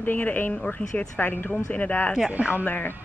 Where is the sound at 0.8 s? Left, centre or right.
Left.